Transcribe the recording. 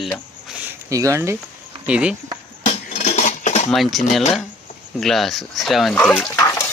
వెళ్ళాం. ఇగోండి, ఇది మంచినీళ్ళ గ్లాసు స్రవంతి.